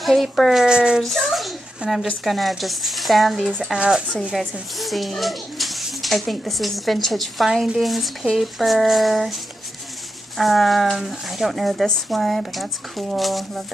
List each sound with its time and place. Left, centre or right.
0.0 s a child's voice: centre
0.7 s speech: centre
1.0 s a child's voice: centre
1.8 s speech: centre
2.2 s a child's voice: centre
3.7 s speech: centre
4.4 s a child's voice: centre
10.3 s a child's voice: centre